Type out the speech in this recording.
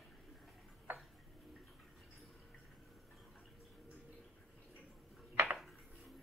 (no speech)